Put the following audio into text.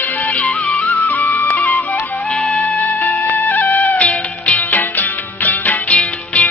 (no speech)